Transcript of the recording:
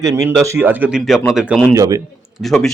মীন রাশি, আজকের দিনটি আপনাদের কেমন যাবে? যেসব।